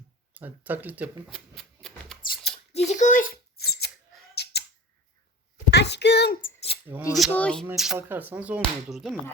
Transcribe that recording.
Hadi taklit yapın. Cici kuş. Aşkım. Cici Ama öyle kuş. almaya kalkarsanız olmuyordur, değil mi?